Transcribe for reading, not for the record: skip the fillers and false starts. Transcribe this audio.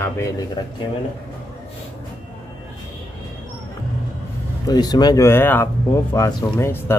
यहाँ पे लिख रखे हैं मैंने। तो इसमें जो है आपको पासों में इस तरह।